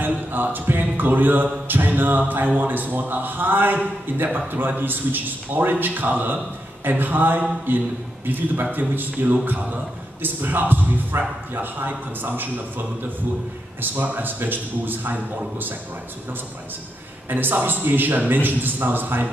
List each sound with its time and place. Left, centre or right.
0.0 s music: right
7.7 s a man's voice: right
8.3 s music: right
17.3 s music: right